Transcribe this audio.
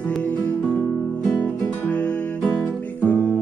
Signore, mi.